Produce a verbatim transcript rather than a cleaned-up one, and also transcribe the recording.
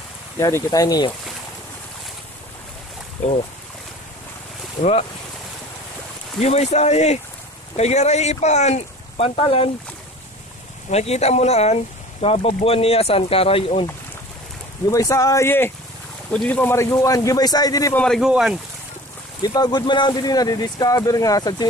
Yadi kita niyo. Oh. Diba? Gibay say. Kay garay ipan pantalan. Makita mo naan kababuan niya san karayon. Gibay say. Kung dili pa mariguan, gibay say dili pa mariguan. Di pa good man ang dili na di-discover nga sa.